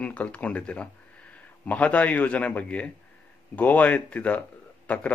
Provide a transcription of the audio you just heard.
ಕಲ್ತ್ಕೊಂಡಿದ್ದೀರಾ. ಮಹದಾಯಿ ಯೋಜನೆ ಬಗ್ಗೆ ಗೋವಾ ಎತ್ತಿದ ತಕರಾರು.